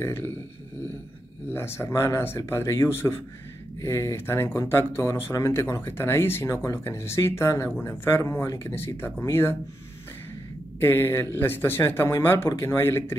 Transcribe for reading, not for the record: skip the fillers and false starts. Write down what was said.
Las hermanas, el padre Yusuf, están en contacto no solamente con los que están ahí, sino con los que necesitan, algún enfermo, alguien que necesita comida. La situación está muy mal porque no hay electricidad.